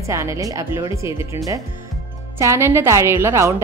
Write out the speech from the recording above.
ചാനലിൽ അപ്ലോഡ് ചെയ്തിട്ടുണ്ട്. ചാനലിന് താഴെയുള്ള റൗണ്ട്